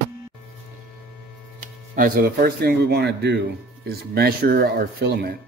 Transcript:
All right, so the first thing we want to do is measure our filament.